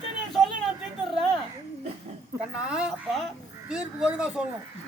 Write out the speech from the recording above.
சொல்லு, நான் தீர்த்துடுறேன். கண்ணா, அப்பா, தீர்ப்பு ஒழுங்கா சொல்லணும்.